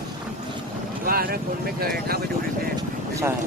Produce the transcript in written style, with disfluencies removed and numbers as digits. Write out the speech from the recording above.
ว่าถ้าคนไม่เคยเข้าไปดูในเพจ ใช่